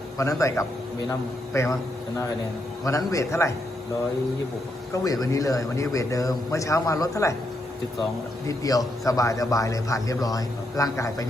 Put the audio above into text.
วันนั้นต่อยกับ เวนอม เป็นไงบ้าง ชนะคะแนน วันนั้นเวทเท่าไหร่ 126 ก็เวทวันนี้เลย วันนี้เวทเดิม เมื่อเช้ามาลดเท่าไหร่ จุดสอง นิดเดียวสบายสบายเลยผ่านเรียบร้อย ร่างกายไป